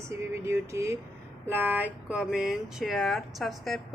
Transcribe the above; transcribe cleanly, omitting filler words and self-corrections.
Recipe ভিডিওটি like, comment, share, subscribe.